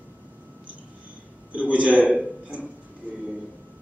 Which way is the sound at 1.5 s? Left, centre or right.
Centre.